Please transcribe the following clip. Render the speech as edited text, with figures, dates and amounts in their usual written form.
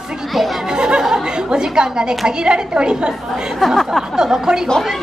すぎてお時間がね限られております。あと残り5分。